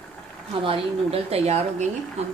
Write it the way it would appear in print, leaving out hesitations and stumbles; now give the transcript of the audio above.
हमारी नूडल तैयार हो गई हैं। हम।